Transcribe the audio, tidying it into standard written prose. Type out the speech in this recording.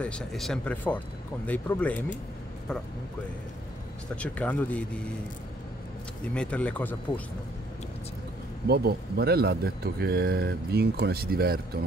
È sempre forte, con dei problemi, però comunque sta cercando di mettere le cose a posto, no? Bobo, Barella ha detto che vincono e si divertono.